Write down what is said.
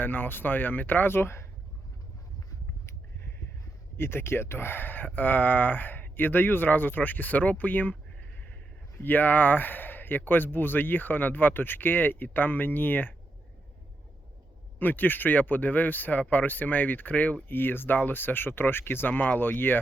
На основі амітразу. І таке то. І даю зразу трошки сиропу їм. Я якось був заїхав на два точки, і там мені, ну, ті, що я подивився, пару сімей відкрив, і здалося, що трошки замало є.